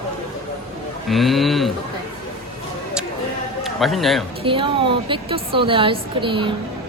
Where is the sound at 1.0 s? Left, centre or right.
Centre.